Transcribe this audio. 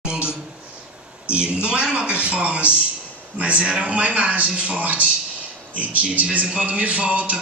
Mundo. E não era uma performance, mas era uma imagem forte e que de vez em quando me volta.